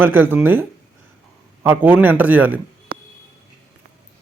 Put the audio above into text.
వెళ్తుంది. ఆ కోడ్ని ఎంటర్ చేయాలి.